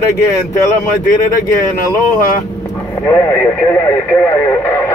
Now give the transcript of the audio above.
Again. Tell them I did it again. Aloha. Where are you? Where are you? Where are you?